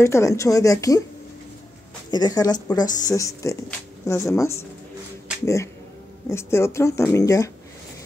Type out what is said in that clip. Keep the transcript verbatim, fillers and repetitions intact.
El calanchoe de aquí y dejar las puras, este, las demás. Vean, este otro también ya.